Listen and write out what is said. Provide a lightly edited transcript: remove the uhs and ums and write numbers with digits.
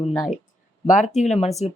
ఉన్నాయి. భారతీయుల మనసులు.